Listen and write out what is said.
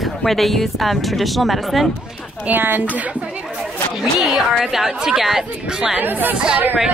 Where they use traditional medicine, and we are about to get cleansed right.